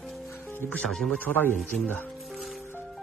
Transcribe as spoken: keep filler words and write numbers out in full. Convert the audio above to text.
一不小心会戳到眼睛的。